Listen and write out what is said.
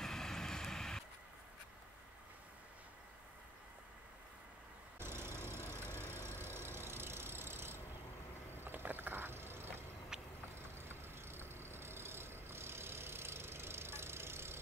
จัดการ